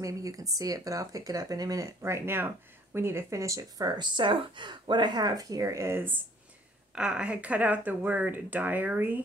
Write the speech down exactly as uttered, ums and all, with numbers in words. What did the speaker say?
Maybe you can see it, but I'll pick it up in a minute. Right now, we need to finish it first. So what I have here is uh, I had cut out the word diary.